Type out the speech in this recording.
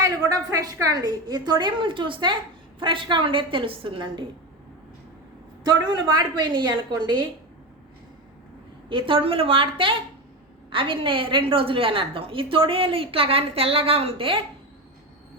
కూడా ఫ్రెష్గా అండి. ఈ తొడిములు చూస్తే ఫ్రెష్గా ఉండేది తెలుస్తుందండి. తొడుములు వాడిపోయినాయి అనుకోండి, ఈ తొడుములు వాడితే అవి 2 రోజులు అని అర్థం. ఈ తొడియలు ఇట్లా కానీ తెల్లగా ఉంటే.